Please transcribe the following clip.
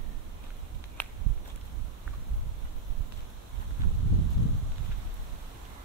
(no speech)